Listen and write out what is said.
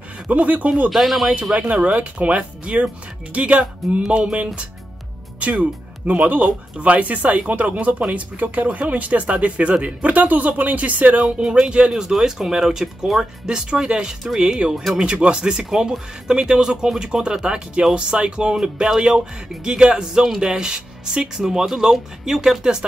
Vamos ver como o Dynamite Ragnarok com F-Gear Giga Moment 2 no modo low vai se sair contra alguns oponentes, porque eu quero realmente testar a defesa dele. Portanto, os oponentes serão um Range Helios 2 com Metal Chip Core, Destroy Dash 3A, eu realmente gosto desse combo. Também temos o combo de contra-ataque, que é o Cyclone Belial Giga Zone Dash 6 no modo low, e eu quero testar